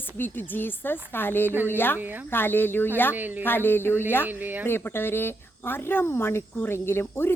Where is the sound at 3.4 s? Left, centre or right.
Left.